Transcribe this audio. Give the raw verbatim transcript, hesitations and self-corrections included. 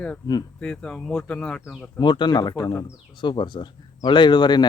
ಹ್ಮ್. Three ಮೂರು ton ನಾಲ್ಕು ton ಬರ್ತದೆ. ಮೂರು ಟನ್ ನಾಲ್ಕು ton. Four ton ಬರ್ತದೆ. ಸೂಪರ್ ಸರ್, ಒಳ್ಳೆ ಇಳುವರಿನೇ.